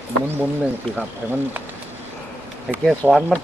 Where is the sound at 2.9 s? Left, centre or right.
Centre.